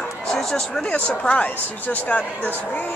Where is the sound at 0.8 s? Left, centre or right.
Left.